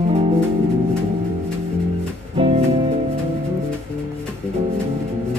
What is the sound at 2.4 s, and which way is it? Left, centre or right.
Music, centre.